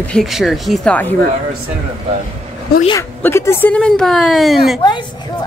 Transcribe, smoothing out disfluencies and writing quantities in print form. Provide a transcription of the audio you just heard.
Picture, he thought he were... Her cinnamon bun. Oh yeah, look at the cinnamon bun.